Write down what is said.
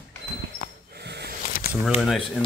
Some really nice